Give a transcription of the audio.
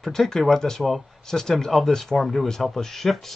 Particularly what systems of this form do is help us shift